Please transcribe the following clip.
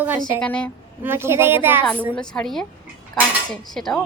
সেখানে দীপঙ্কর বসে বসে আলুগুলো ছাড়িয়ে কাটছে, সেটাও।